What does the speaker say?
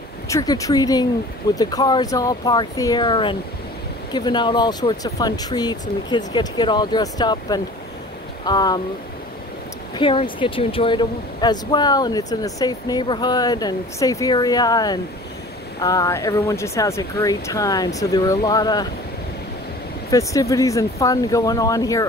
Trick-or-treating with the cars all parked there and giving out all sorts of fun treats, and the kids get to get all dressed up, and parents get to enjoy it as well, and it's in a safe neighborhood and safe area, and everyone just has a great time. So there were a lot of festivities and fun going on here.